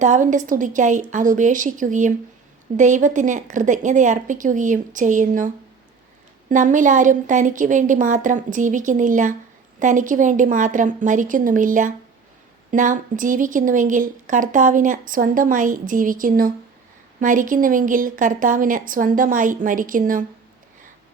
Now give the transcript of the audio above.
കർത്താവിന്റെ സ്തുതിക്കായി അതുപേക്ഷിക്കുകയും ദൈവത്തിന് കൃതജ്ഞതയർപ്പിക്കുകയും ചെയ്യുന്നു. നമ്മിലാരും തനിക്ക് വേണ്ടി മാത്രം ജീവിക്കുന്നില്ല, തനിക്ക് വേണ്ടി മാത്രം മരിക്കുന്നുമില്ല. നാം ജീവിക്കുന്നുവെങ്കിൽ കർത്താവിന് സ്വന്തമായി ജീവിക്കുന്നു, മരിക്കുന്നുവെങ്കിൽ കർത്താവിന് സ്വന്തമായി മരിക്കുന്നു.